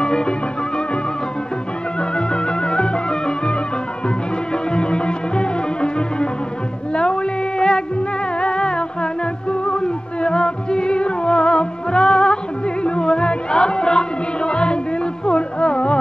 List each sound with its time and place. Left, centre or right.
0.0 s music: left
2.0 s music: left
4.6 s music: left
6.9 s a sound: left
8.4 s music: left